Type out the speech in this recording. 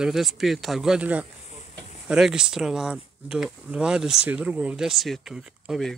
95. godina, registrovan do 22.10. Ove.